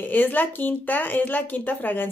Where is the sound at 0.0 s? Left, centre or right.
Left.